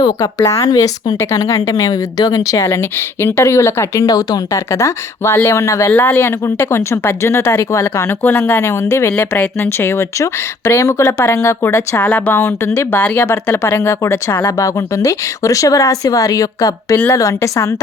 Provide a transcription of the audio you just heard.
ఒక ప్లాన్ వేసుకుంటే కనుక, అంటే మేము ఉద్యోగం చేయాలని ఇంటర్వ్యూలకు అటెండ్ అవుతూ ఉంటారు కదా, వాళ్ళు ఏమన్నా వెళ్ళాలి అనుకుంటే కొంచెం 18వ తారీఖు వాళ్ళకి అనుకూలంగానే ఉంది, వెళ్ళే ప్రయత్నం చేయవచ్చు. ప్రేమికుల పరంగా కూడా చాలా బాగుంటుంది, భార్యాభర్తల పరంగా కూడా చాలా బాగుంటుంది. వృషభ రాశి వారి యొక్క పిల్లలు అంటే